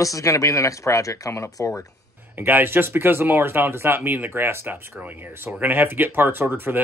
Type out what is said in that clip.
This is going to be the next project coming up forward. And guys, just because the mower's down does not mean the grass stops growing here. So we're going to have to get parts ordered for this.